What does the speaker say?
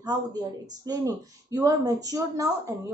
How they are explaining, you are mature now and you